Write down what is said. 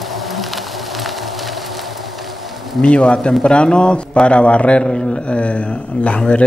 Me iba temprano para barrer las veredas.